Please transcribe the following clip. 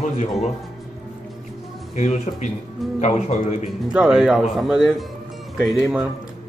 樣至好咯。你要出邊夠脆，裏邊。然之後你又揼一啲忌廉啦。